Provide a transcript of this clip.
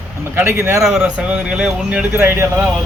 நம்ம கடைக்கு நேராக வர சகோதரிகளே ஒன்று எடுக்கிற ஐடியாவில் தான்.